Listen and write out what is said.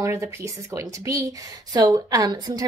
The piece is going to be. So sometimes